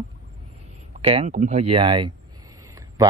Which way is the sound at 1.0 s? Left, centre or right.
Right.